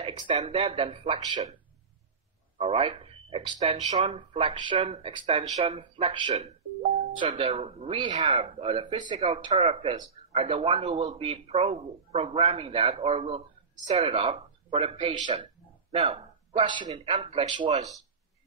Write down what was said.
Extended, then flexion. All right? Extension, flexion, extension, flexion. So the rehab or the physical therapist are the one who will be programming that or will set it up for the patient. Now, question in NCLEX was,